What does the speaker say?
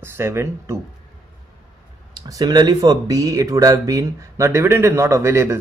72. Similarly for B, it would have been, now dividend is not available,